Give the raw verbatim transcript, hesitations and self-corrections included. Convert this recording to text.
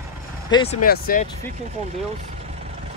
Race sessenta e sete, fiquem com Deus.